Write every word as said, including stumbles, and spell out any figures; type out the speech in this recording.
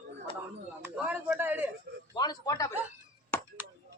Bonus போட்டா எடு. Bonus போட்டா.